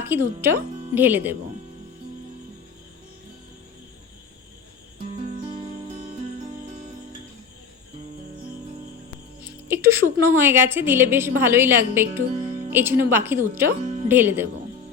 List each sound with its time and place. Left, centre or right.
0.1 s a woman's voice: centre
9.4 s a woman's voice: centre
13.7 s speech: right
14.1 s a woman's voice: centre